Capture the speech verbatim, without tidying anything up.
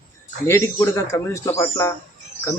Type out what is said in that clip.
నేటికి కూడా కమ్యూనిస్టుల పట్ల.